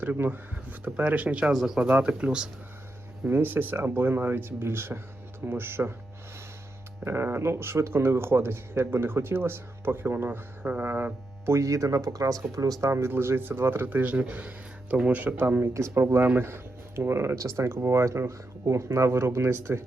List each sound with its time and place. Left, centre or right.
0.0 s speech: right
1.5 s speech: centre
1.8 s speech: centre
3.2 s speech: right
7.0 s speech: right
11.5 s speech: right